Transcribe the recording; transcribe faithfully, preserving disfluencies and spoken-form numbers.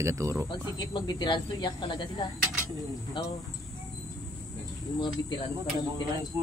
Tagaturo. Pag sikit mag-veterans to, iyak talaga sila. Oo. Yung mga veterans pala veterans.